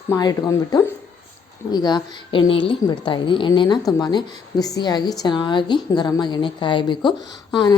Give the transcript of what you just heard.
ಮಾಡಿಟ್ಕೊಂಡ್ಬಿಟ್ಟು ಈಗ ಎಣ್ಣೆಯಲ್ಲಿ ಬಿಡ್ತಾಯಿದ್ದೀನಿ. ಎಣ್ಣೆನ ತುಂಬಾ ಬಿಸಿಯಾಗಿ ಚೆನ್ನಾಗಿ ಗರಮಾಗಿ ಎಣ್ಣೆ ಕಾಯಬೇಕು.